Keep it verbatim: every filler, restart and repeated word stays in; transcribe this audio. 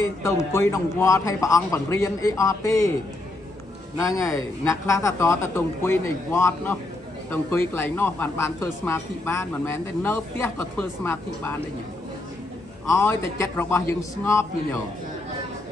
ទៅអង្គុយក្នុងវត្តហើយព្រះអង្គបង្រៀនអីអត់ទេហ្នឹងហើយអ្នកខ្លះថាតទៅទៅអង្គុយនៃវត្តនោះទៅអង្គុយកន្លែងនោះបានបានធ្វើសមាធិបានមិនមែនទេនៅផ្ទះក៏ធ្វើសមាធិបានដែរញោមឲ្យតែចិត្តរបស់យើងស្ងប់ញោម។